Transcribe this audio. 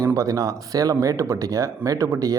பார்த்தீங்கன்னா சேலம் மேட்டுப்பட்டிங்க. மேட்டுப்பட்டி.